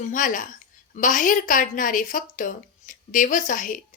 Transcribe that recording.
तुम्हाला बाहेर काढणारे फक्त देवच आहेत.